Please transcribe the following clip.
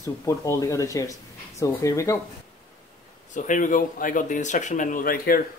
To put all the other chairs. So here we go. So here we go. I got the instruction manual right here.